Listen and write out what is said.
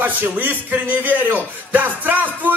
Искренне верю. Да здравствует!